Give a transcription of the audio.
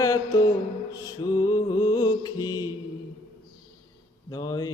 এত সুখী নয়।